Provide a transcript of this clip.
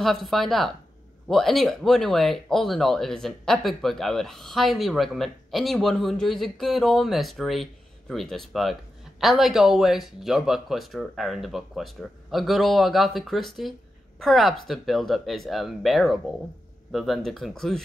Have to find out. Well, anyway, all in all, it is an epic book. I would highly recommend anyone who enjoys a good old mystery to read this book. And like always, your book quester, Aaron the Book Quester. A good old Agatha Christie. Perhaps the build-up is unbearable, but then the conclusion.